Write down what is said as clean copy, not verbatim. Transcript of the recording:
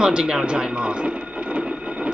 Hunting down a giant moth.